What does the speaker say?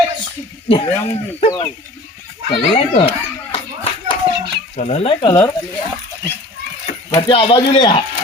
Colour લાય, colour લાય, colour. પછી આ બાજુ લે.